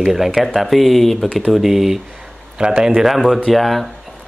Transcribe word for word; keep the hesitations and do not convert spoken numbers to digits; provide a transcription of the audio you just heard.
Sedikit lengket, tapi begitu diratain di rambut ya.